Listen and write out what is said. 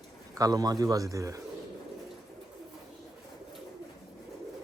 কালো মাদিও বাজি দেবে।